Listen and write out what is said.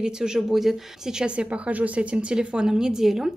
уже будет. Сейчас я похожу с этим телефоном неделю.